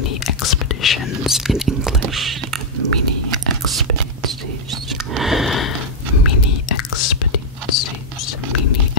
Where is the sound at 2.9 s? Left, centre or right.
Right.